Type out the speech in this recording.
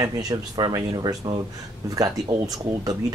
Championships for my universe mode. We've got the old school